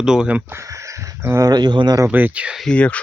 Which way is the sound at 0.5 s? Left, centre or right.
Right.